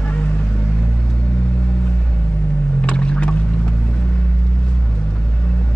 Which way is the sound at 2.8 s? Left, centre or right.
Left.